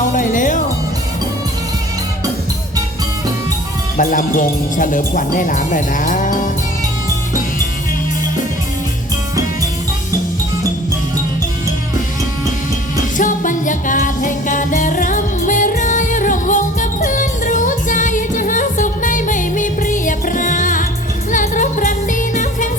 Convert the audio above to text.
หน่อยเร็ว มาลำวงเฉลิมขวัญให้หลานหน่อยนะ ชอบบรรยากาศแห่งการได้รำไม่ไรรำวงกับเพื่อนรู้ใจจะหาสุขได้ไม่มีเปรียบราและรบรันดีน้ำแข็ง